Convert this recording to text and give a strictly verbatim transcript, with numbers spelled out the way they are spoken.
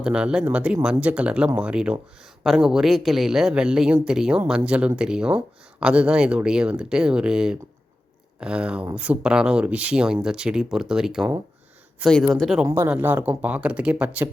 நாளில் இந்த மாதிரி மஞ்சள் கலரில் மாறிடும். பாருங்கள், ஒரே கிளையில் வெள்ளையும் தெரியும், மஞ்சளும் தெரியும். அதுதான் இதோடைய வந்துட்டு ஒரு சூப்பரான ஒரு விஷயம் இந்த செடி பொறுத்த வரைக்கும். ஸோ இது வந்துட்டு ரொம்ப நல்லாயிருக்கும் பார்க்குறதுக்கே பச்சை.